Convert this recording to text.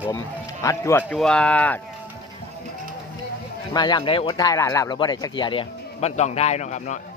ผม ผัดจวดจวด มายามใดอดถ่ายร้านลาบเราบ่ได้จักเทื่อเด้ มันต้องถ่ายเนาะครับเนาะ